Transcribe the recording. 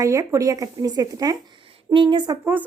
பொடியாக கட் பண்ணி சேர்த்துட்டேன். நீங்கள் சப்போஸ்